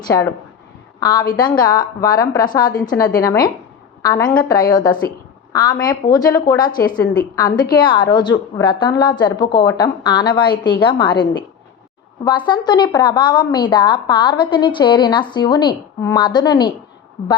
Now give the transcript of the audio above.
ఇచ్చాడు. ఆ విధంగా వరం ప్రసాదించిన దినమే అనంగ త్రయోదశి. ఆమె పూజలు కూడా చేసింది. అందుకే ఆ రోజు వ్రతంలా జరుపుకోవటం ఆనవాయితీగా మారింది. వసంతుని ప్రభావం మీద పార్వతిని చేరిన శివుని మదనుని.